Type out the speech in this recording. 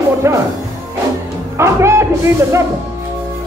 More time. I'm glad to be the number.